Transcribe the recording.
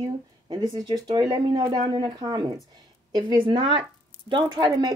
You and this is your story, let me know down in the comments. If it's not, don't try to make